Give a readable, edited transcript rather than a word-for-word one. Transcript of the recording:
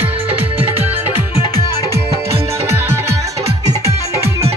झंडा लहराए पाकिस्तान में।